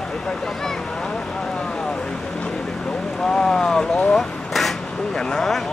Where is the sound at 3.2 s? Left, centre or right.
Centre.